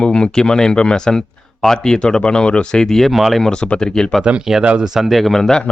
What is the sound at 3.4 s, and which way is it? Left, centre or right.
Speech, centre.